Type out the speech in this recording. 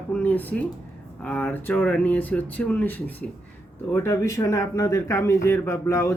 কাপড় নিয়েছি আর চওড়া নিয়েছি হচ্ছে 19 ইঞ্চি। তো ওটা বিষয় না, আপনাদের কামিজের বা ব্লাউজ।